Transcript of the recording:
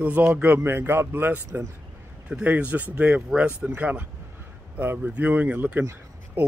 It was all good, man. God blessed, and today is just a day of rest and kind of reviewing and looking.